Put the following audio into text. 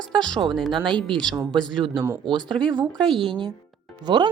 Розташований на найбільшому безлюдному острові в Україні.